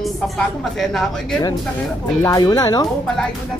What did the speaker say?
Pampanga, masaya na ako. Eh, ngayon, Yan. putang ina ko. Ang layo na, no? Oo, malayo na.